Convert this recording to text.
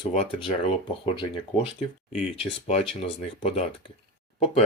Джерело походження коштів і чи сплачено з них податки. По-перше,